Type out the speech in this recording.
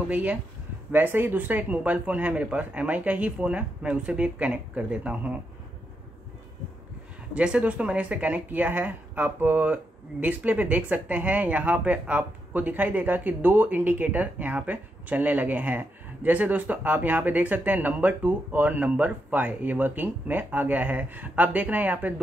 हो गई है। वैसे ही दूसरा एक मोबाइल फ़ोन है मेरे पास, MI का ही फ़ोन है, मैं उसे भी एक कनेक्ट कर देता हूँ। जैसे दोस्तों मैंने इसे कनेक्ट किया है, आप डिस्प्ले पे देख सकते हैं, यहाँ पे आपको दिखाई देगा कि दो इंडिकेटर यहाँ पे चलने लगे हैं। जैसे दोस्तों आप यहाँ पे देख सकते हैं नंबर 2 और नंबर 5 ये वर्किंग में आ गया है। आप देख रहे हैं यहाँ पे।